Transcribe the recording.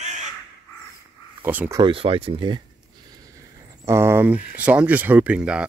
Got some crows fighting here. So I'm just hoping that